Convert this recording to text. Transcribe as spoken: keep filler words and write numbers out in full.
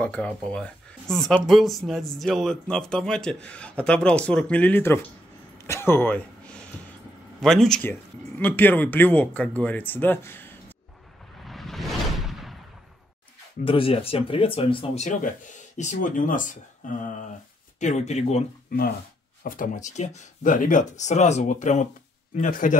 Покапало. Забыл снять, сделал это на автомате. Отобрал сорок миллилитров. Ой. Вонючки. Ну, первый плевок, как говорится, да? Друзья, всем привет, с вами снова Серега. И сегодня у нас э, первый перегон на автоматике. Да, ребят, сразу вот прям вот не отходя